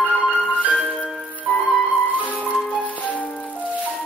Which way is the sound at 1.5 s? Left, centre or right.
Centre.